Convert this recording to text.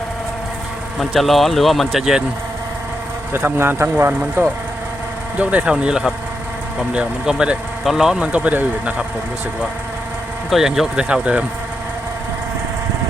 มันจะร้อนหรือว่ามันจะเย็น จะทำงานทั้งวันมันก็ ยกได้เท่านี้แหละครับ ความเร็วมันก็ไม่ได้ตอนร้อนมันก็ไม่ได้อืดนะครับ ผมรู้สึกว่า มันก็ยังยกได้เท่าเดิม